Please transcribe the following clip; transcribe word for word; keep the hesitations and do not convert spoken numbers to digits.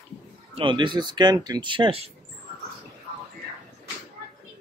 No, this is canteen. শেষ।